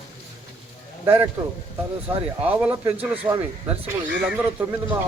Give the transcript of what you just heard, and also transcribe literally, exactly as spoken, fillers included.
Director, sorry, ఆవల పెంచుల స్వామి నరసింహులు, వీళ్ళందరూ తొమ్మిది.